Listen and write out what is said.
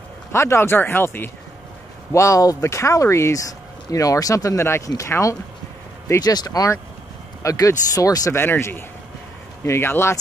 Hot dogs aren't healthy. While the calories, you know, are something that I can count, they just aren't a good source of energy. You know, you got lots